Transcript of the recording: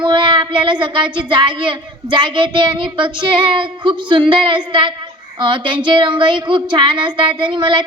आपल्याला सकाळची जाग येते आणि पक्षी हे खूप सुंदर असतात. त्यांचे रंगही खूप छान असतात आणि मला.